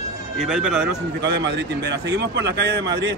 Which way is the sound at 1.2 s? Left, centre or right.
Right.